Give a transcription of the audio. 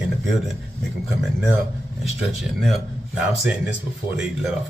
In the building, make them come in there and stretch in there. Now I'm saying this before they let off.